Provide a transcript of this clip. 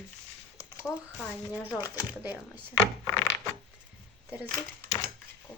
Кохання. Жовтень, подивимося. Терези.